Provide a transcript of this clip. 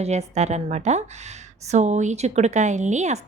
చేస్తారనమాట. సో ఈ చిక్కుడుకాయల్ని.